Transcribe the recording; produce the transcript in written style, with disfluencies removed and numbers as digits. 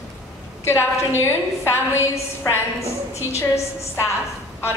Good afternoon, families, friends, teachers, staff,